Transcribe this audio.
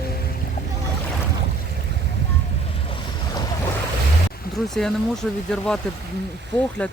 Друзі, я не можу відірвати погляд.